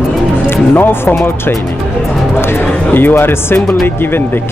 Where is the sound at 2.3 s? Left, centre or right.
Left.